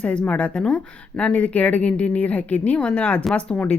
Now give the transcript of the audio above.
Size ಮಾಡತನು. ನಾನು ಇದಕ್ಕೆ 2 ಗಿಂಡಿ ನೀರು ಹಾಕಿದ್ನಿ. ಒಂದು ಅಜ್ಮಾಸ್ ತೊಗೊಂಡಿದ್ನಿ.